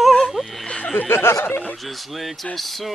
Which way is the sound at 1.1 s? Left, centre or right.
Left.